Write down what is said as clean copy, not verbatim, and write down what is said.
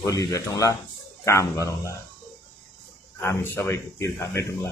भोलि भेटौँला, काम गरौँला, हामी सबैको तिर्खा मेटौँला।